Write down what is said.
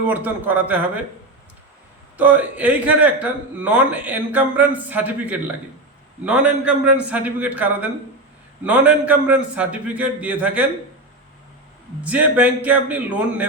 পরিবর্তন করাতে হবে। তো এইখানে একটা নন এনকামব্রেন্স সার্টিফিকেট লাগে। নন এনকামব্রেন্স সার্টিফিকেট কারা দেন? নন এনকামব্রেন্স সার্টিফিকেট দিয়ে থাকেন যে ব্যাংকে আপনি লোন নেবেন।